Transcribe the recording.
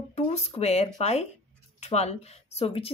2 square by 12. So which